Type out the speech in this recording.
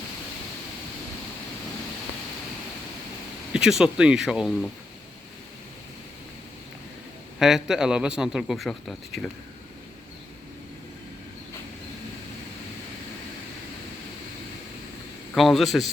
2 sotda inşa olunub. Həyətdə əlavə sanitar qovşaq da tikilib. Kanalizasiya.